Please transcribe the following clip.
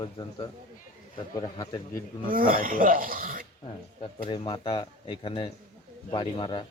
পর্যন্ত, তারপরে হাতের গিটগুলো ছাড়াই দেওয়া, হ্যাঁ, তারপরে মাথা এখানে বাড়ি মারা।